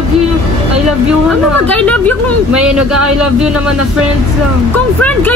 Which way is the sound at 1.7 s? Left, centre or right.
Centre.